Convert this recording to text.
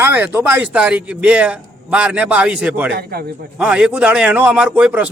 આવે તો 22 તારીખ 2/12 ને 22એ પડે. હા, એક દાડો એનો અમારો કોઈ પ્રશ્ન.